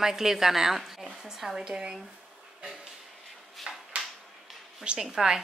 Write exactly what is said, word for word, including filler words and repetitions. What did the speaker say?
My glue gun out. Okay, this is how we're doing. What do you think, Vi?